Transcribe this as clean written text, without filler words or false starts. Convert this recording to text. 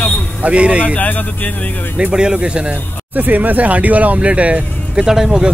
अब यही रहेगी। जाएगा तो चेंज नहीं करेंगे। नहीं, बढ़िया लोकेशन है। सबसे फेमस है हांडी वाला ऑमलेट है। कितना टाइम हो गया?